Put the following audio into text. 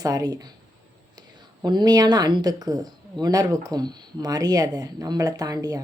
Sorry. உண்மையான அன்புக்கு உணர்வுக்கும் மரியாதை நம்மளை தாண்டி.